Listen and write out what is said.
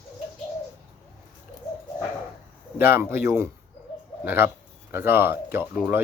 ด้ามพยุง นะครับ แล้วก็เจาะรู